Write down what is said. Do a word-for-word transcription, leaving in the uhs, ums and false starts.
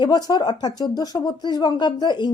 এবছর অর্থাৎ চোদ্দশো বত্রিশ বঙ্গাব্দ।